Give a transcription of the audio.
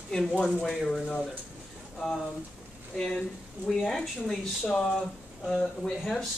in one way or another. And we actually saw, we have